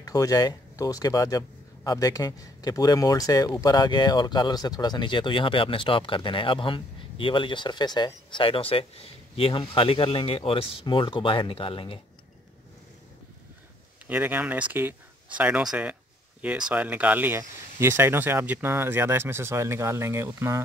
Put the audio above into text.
हो जाए तो उसके बाद जब आप देखें कि पूरे मोल्ड से ऊपर आ गया है और कॉलर से थोड़ा सा नीचे है, तो यहाँ पे आपने स्टॉप कर देना है। अब हम ये वाली जो सरफेस है साइडों से, ये हम खाली कर लेंगे और इस मोल्ड को बाहर निकाल लेंगे। ये देखें, हमने इसकी साइडों से ये सॉइल निकाल ली है। ये साइडों से आप जितना ज़्यादा इसमें से सॉइल निकाल लेंगे उतना।